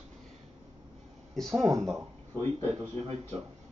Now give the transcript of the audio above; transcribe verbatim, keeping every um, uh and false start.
え、そうなんだ。そう、一体都心入っちゃう。